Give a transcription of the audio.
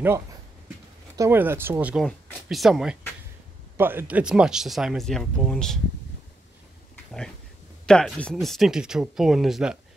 Not. Don't know where that saw's gone. Be somewhere. But it's much the same as the other Poulans. No. That is distinctive to a Poulan is that